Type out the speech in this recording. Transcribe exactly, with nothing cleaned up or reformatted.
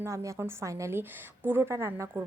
আমি এখন ফাইনালি পুরোটা রান্না করব।